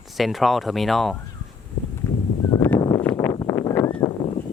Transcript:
Central Terminal.